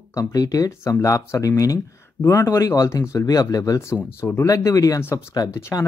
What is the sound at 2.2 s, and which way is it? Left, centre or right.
Speech, left.